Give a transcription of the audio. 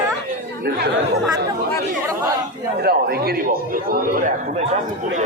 এটা অনেকেরই বক্তব্য হতে পারে, এখন এটা।